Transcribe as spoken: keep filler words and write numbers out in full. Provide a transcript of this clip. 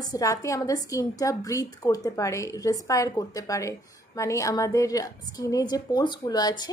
রাতে আমাদের স্কিনটা ব্রিথ করতে পারে, রেসপায়ার করতে পারে, মানে আমাদের স্কিনে যে পোর্সগুলো আছে।